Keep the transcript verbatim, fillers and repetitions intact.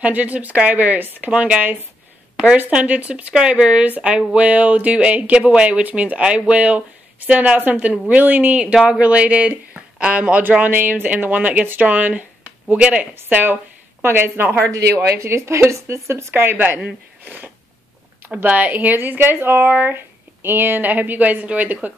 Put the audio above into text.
hundred subscribers. Come on, guys. First hundred subscribers, I will do a giveaway, which means I will send out something really neat, dog related. Um, I'll draw names, and the one that gets drawn will get it. So, come on, guys. It's not hard to do. All you have to do is push the subscribe button. But here these guys are, and I hope you guys enjoyed the quick